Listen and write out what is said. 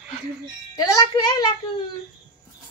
ଏ ଲାକୁ, ଏ ଲାକୁ।